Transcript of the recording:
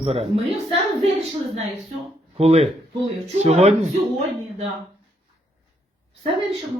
Бере? Ми все вирішили з нею, все. Коли? Коли? Вчора? Сьогодні? Сьогодні, так. Да. Все вирішено.